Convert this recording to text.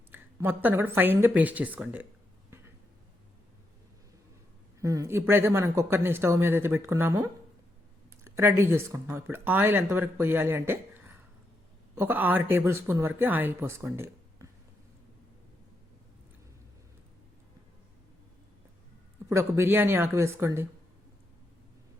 మొత్తాన్ని కూడా ఫైన్గా పేస్ట్ చేసుకోండి. ఇప్పుడైతే మనం కుక్కర్ని స్టవ్ మీద అయితే పెట్టుకున్నాము, రెడీ చేసుకుంటున్నాం. ఇప్పుడు ఆయిల్ ఎంతవరకు పోయాలి అంటే ఒక 6 టేబుల్ స్పూన్ వరకు ఆయిల్ పోసుకోండి. ఇప్పుడు ఒక బిర్యానీ ఆకు వేసుకోండి.